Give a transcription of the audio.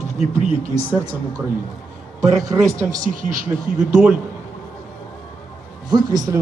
В Дніпрі, який є серцем України, перехрестям всіх її шляхів і доль, викреслили.